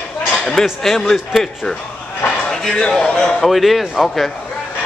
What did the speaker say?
And Miss Emily's picture. He did it all. Oh, he did? Okay.